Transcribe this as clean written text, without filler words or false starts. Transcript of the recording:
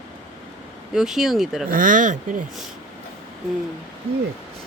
요 희응이 들어가. 아, 그래. 음. 예.